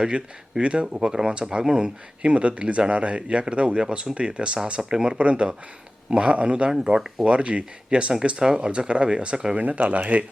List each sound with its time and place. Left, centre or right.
0.6 s speech: right
0.9 s speech: centre
4.9 s speech: centre
5.1 s speech: right
7.3 s speech: right
9.6 s speech: right